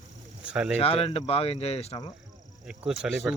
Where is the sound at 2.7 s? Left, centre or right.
Centre.